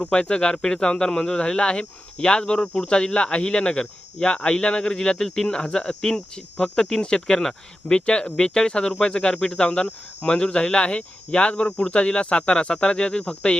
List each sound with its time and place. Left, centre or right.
0.1 s speech: left